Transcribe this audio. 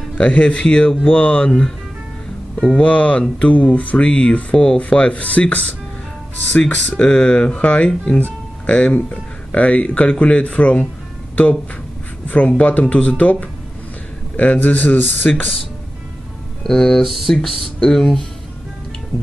I have here 1, 1, 2, 3, 4, 5, 6, 6 high. I calculate from bottom to the top, and this is 6.